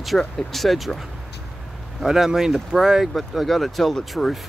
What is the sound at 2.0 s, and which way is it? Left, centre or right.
Speech, centre.